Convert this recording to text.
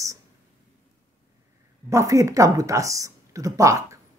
Buffy had come with us to the park.